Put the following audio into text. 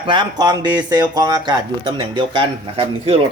น้ำกรองดีเซลกรองอากาศอยู่ตำแหน่งเดียวกันนะครับนี่คือรถ